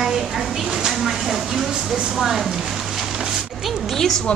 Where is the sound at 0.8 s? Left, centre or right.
Centre.